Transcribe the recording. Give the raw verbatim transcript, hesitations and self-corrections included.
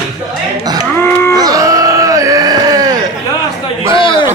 Oh, yeah!